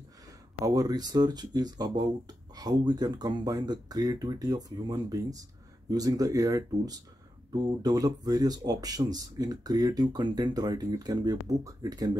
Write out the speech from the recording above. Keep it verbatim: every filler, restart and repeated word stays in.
Our research is about how we can combine the creativity of human beings using the A I tools to develop various options in creative content writing. It can be a book, it can be